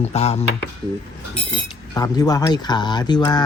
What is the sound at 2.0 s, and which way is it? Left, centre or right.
Speech, centre.